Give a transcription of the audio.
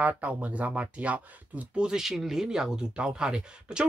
တောင်ပံကစားသမားတယောက်သူ position ၄နေရာကိုသူတောင်းထားတယ်။တချို့